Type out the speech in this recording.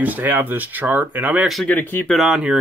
Used to have this chart, and I'm actually going to keep it on here.